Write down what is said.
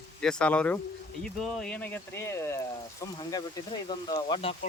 ಎಷ್ಟು ಸಾಲ ಅವ್ರಿ ಇವು? ಇದು ಏನಾಗೈತ್ರಿ, ಸುಮ್ ಹಂಗ ಬಿಟ್ಟಿದ್ರೆ ಇದೊಂದು ಒಡ್ಡ ಹಾಕೊಳ್ಳೋ.